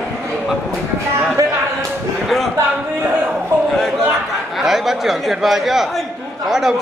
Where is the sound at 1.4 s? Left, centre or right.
Right.